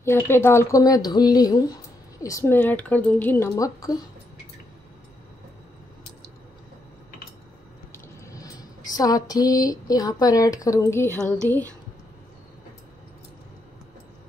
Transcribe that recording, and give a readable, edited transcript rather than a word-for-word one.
यहाँ पे दाल को मैं धुल ली हूँ, इसमें ऐड कर दूँगी नमक, साथ ही यहाँ पर ऐड करूँगी हल्दी।